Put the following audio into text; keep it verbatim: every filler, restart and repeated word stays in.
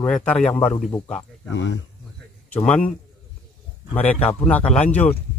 Hektar yang baru dibuka. Hmm. Cuman mereka pun akan lanjut.